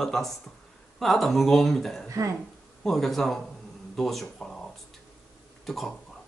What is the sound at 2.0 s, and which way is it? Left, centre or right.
Speech, right.